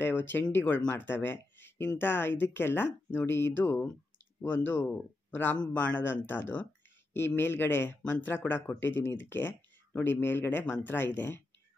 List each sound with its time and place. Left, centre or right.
0.0 s speech: left